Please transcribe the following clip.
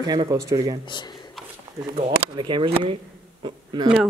Camera close to it again. Does it go off when the camera's near it? No. No.